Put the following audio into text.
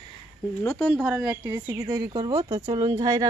নতুন ধরনের একটি রেসিপি তৈরি করব। তো চলুন যাই।